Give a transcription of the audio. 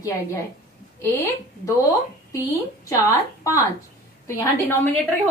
किया गया है। 1 2 3 4 5। तो यहाँ डिनोमिनेटर।